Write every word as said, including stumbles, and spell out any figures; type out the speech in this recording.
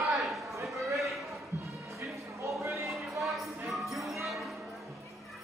Guys, when we're ready, get already in your box and tune in.